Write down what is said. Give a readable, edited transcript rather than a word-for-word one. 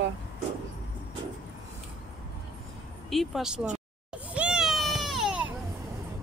И пошла.